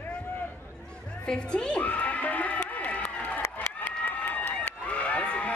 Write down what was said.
15, Amber McFarland.